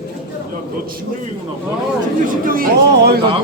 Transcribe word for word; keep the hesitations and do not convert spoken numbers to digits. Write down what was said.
야, 너 진용이구나. 진용, 진용이. 어,